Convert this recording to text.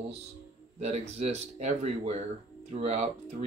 That exist everywhere throughout.